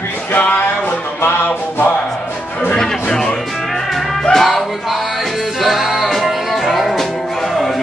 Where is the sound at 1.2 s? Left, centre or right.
Left.